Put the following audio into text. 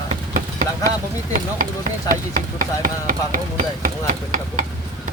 หลังคาบ่มีเต็นท์เนาะอู่รถเมล์สาย20สุดสายมาฝากข้อมูลได้ของงานเพิ่นครับผม